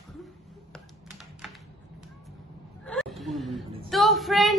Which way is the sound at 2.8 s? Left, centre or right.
Centre.